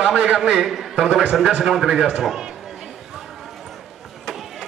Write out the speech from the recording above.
రామయ్య గారిని తన సందేశం తెలియజేస్తున్నాం.